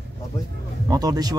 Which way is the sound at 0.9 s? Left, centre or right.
Centre.